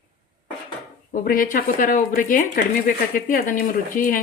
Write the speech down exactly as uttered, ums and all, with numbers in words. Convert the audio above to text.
ಒಬ್ರು ಹೆಚ್ಚು ಹಾಕೋತಾರ, ಒಬ್ರಿಗೆ ಕಡಿಮೆ ಬೇಕಾಕೈತಿ. ಅದು ನಿಮ್ಮ ರುಚಿ. ಹೆಂಗೆ.